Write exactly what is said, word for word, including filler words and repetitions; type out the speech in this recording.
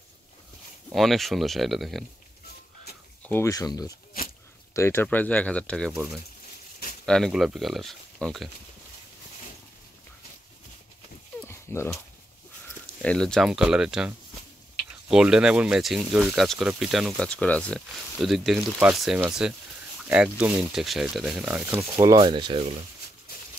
অনেক সুন্দর শাড়িটা দেখেন, খুবই সুন্দর। তো এটার প্রাইস এক হাজার টাকায় পড়বে, রানী গোলাপি কালার। ওকে, ধরো এই হলো জাম কালার, এটা গোল্ডেন এবং ম্যাচিং জরির কাজ করা, পিটানো কাজ করা আছে, দুদিক দিয়ে কিন্তু পার সেম আছে। একদম ইনটেক শাড়িটা দেখেন, এখন খোলা হয় না শাড়িগুলো।